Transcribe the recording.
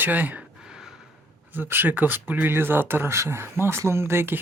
Чай запшикав з пульверизатора ще маслом в деяких.